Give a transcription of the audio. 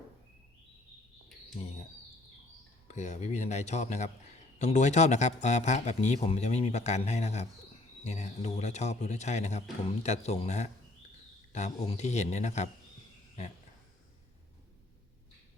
นี่ครับ เผื่อพี่ๆท่านใดชอบนะครับต้องดูให้ชอบนะครับพระแบบนี้ผมจะไม่มีประกันให้นะครับ นี่นะดูแล้วชอบดูแล้วใช่นะครับ ผมจัดส่งนะฮะ ตามองค์ที่เห็นเนี่ยนะครับ นะ